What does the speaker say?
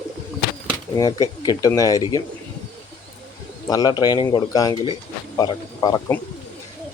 നിങ്ങൾക്ക് കിട്ടുന്നതായിരിക്കും. നല്ല ട്രെയിനിങ് കൊടുക്കാമെങ്കിൽ പറക്കും.